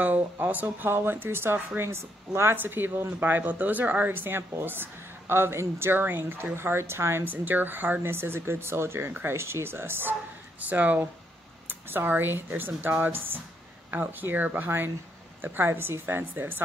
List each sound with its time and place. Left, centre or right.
0.0 s speech: right
2.5 s speech: right
7.2 s speech: right
10.6 s speech: right